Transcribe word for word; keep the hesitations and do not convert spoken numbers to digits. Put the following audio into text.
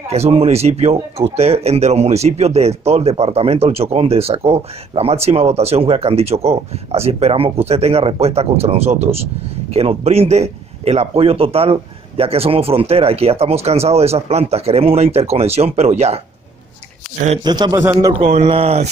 Que es un municipio que usted, en de los municipios de todo el departamento del Chocó, donde sacó la máxima votación fue Acandí Chocó. Así esperamos que usted tenga respuesta contra nosotros, que nos brinde el apoyo total, ya que somos frontera y que ya estamos cansados de esas plantas. Queremos una interconexión, pero ya. Eh, ¿Qué está pasando con la